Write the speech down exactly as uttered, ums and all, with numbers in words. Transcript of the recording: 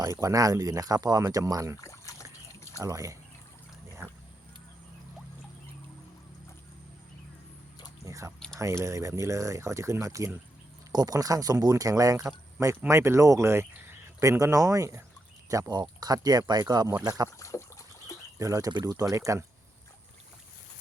อยกว่าหน้าอื่นๆนะครับ เพราะว่ามันจะมัน อร่อย นี่ครับ นี่ครับ ให้เลยแบบนี้เลยเขาจะขึ้นมากิน กบค่อนข้างสมบูรณ์แข็งแรงครับ ไม่ไม่เป็นโรคเลย เป็นก็น้อย จับออกคัดแยกไปก็หมดแล้วครับ เดี๋ยวเราจะไปดูตัวเล็กกัน